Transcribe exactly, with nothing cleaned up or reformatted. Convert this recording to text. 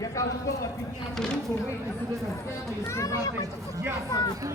Яка готова підняти руку, вийти сюди на сцену і сказати: "Я самотужки".